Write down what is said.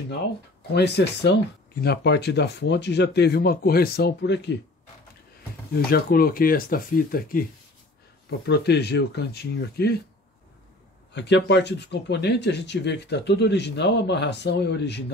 Com exceção que na parte da fonte já teve uma correção por aqui. Eu já coloquei esta fita aqui para proteger o cantinho aqui. Aqui a parte dos componentes, a gente vê que está tudo original, a amarração é original.